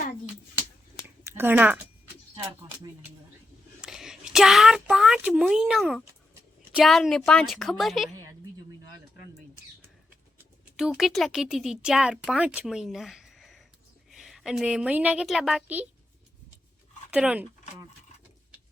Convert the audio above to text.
ઘણા. 4-5 મહિનાની વાર. 4-5 મહિના, 4 ને 5 ખબર હે? આજ બીજો મહિનો હાલે, 3 મહિના. તું કેટલા કહેતી હતી? 4-5 મહિના, અને મહિના કેટલા બાકી? 3. 3.